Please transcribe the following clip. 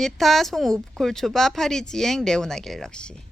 니타, 송우콜초바, 파리지앵, 레오나 갤럭시.